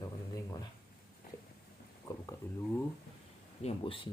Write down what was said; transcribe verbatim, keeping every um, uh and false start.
Korang tengok lah. Buka-buka dulu. Ni unboxing.